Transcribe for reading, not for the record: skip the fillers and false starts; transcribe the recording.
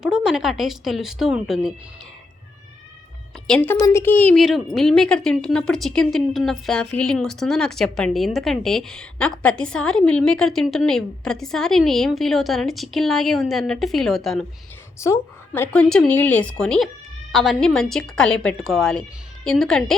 మనకు ఆ టేస్ట్ తెలుస్తూ ఉంటుంది. ఎంతమందికి మీరు మిల్ మేకర్ తింటున్నప్పుడు చికెన్ తింటున్న ఫీలింగ్ వస్తుందో నాకు చెప్పండి. ఎందుకంటే నాకు ప్రతిసారి మిల్ మేకర్ తింటున్న ప్రతిసారి నేను ఏం ఫీల్ అవుతానంటే చికెన్ లాగే ఉంది అన్నట్టు ఫీల్ అవుతాను. సో మనకు కొంచెం నీళ్ళు వేసుకొని అవన్నీ మంచిగా కలిపెట్టుకోవాలి. ఎందుకంటే.